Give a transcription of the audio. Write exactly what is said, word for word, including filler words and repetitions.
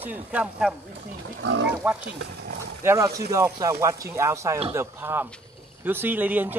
Two, come, come. We see, we are watching. There are two dogs are watching outside of the palm. You see, ladies and